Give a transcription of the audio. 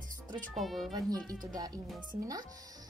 Стручковую ваниль и туда именно семена.